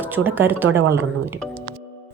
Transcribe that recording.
കുറച്ചുകൂടെ കരുത്തോടെ വളർന്നു വരും.